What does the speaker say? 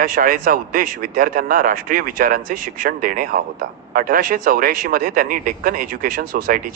या शाळेचा उद्देश विद्यार्थ्यांना राष्ट्रीय विचारांचे शिक्षण देणे हा होता. 1884 मध्ये त्यांनी डेक्कन एज्युकेशन सोसायटीची.